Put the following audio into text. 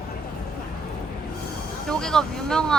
여기가 유명한.